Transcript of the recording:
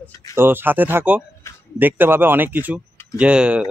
তো সাথে থাকো, দেখতে পাবে অনেক কিছু যে।